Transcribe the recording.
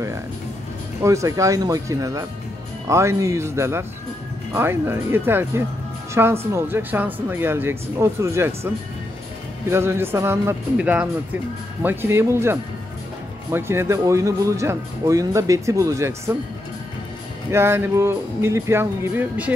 Yani. Oysa ki aynı makineler, aynı yüzdeler, aynı. Yeter ki şansın olacak, şansınla geleceksin, oturacaksın. Biraz önce sana anlattım, bir daha anlatayım. Makineyi bulacaksın. Makinede oyunu bulacaksın. Oyunda beti bulacaksın. Yani bu Milli Piyango gibi bir şey.